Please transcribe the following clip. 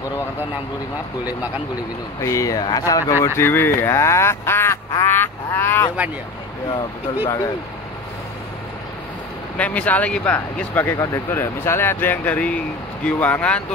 Purwokerto 65 boleh makan boleh minum. Iya, asal gawa dhewe ya. Ya, Pan ya. Ya, betul banget. Nek misalnya iki Pak, ini sebagai kondektur ya, misalnya ada yang dari Giwangan.